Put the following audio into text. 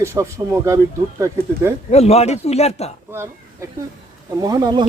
সবসময় গাভীর দুধটা খেতে দেয়। লড়ি তুলে তা। আর একটা মহান আল্লাহ।